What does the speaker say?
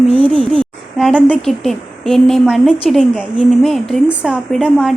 மீறி நடந்துக்கிட்டேன். என்னை மன்னிச்சிடுங்க. இனிமே ட்ரிங்க்ஸ் சாப்பிட மாட்டேன்.